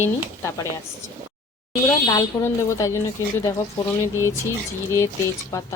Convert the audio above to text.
নিই, তারপরে আসছে। বন্ধুরা ডাল ফোড়ন দেবো, তাই জন্য কিন্তু দেখো ফোড়নে দিয়েছি জিরে, তেজপাতা।